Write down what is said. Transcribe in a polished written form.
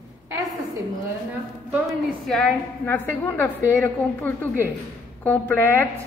Esta semana, vamos iniciar na segunda-feira com o português. Complete.